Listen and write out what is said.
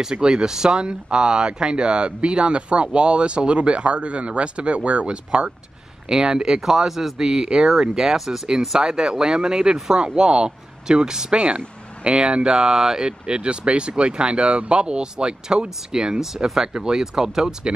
Basically, the sun kind of beat on the front wall of this a little bit harder than the rest of it where it was parked, and it causes the air and gases inside that laminated front wall to expand. And it just basically kind of bubbles like toad skins, effectively. It's called toad skinning.